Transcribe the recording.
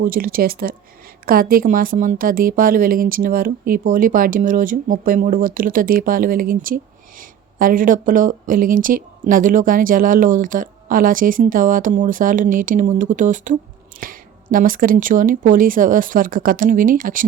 పూజలు చేస్తారు. కార్తీక మాసమంతా దీపాలు వెలిగించిన వారు ఈ పోలి పాడ్యమి రోజు 33 ఒత్తులతో దీపాలు వెలిగించి అరటిడొప్పలో వెలిగించి నదిలో కానీ జలాల్లో వదులుతారు. అలా చేసిన తర్వాత 3 సార్లు నీటిని ముందుకు తోస్తూ నమస్కరించుకొని పోలీసు స్వర్గ కథను విని.